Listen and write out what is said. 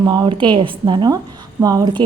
మామిడికాయ వేస్తున్నాను. మామిడికాయ.